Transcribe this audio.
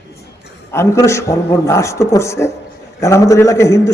আমি করে সর্বনাশ তো করছে, কারণ আমাদের এলাকায় হিন্দু।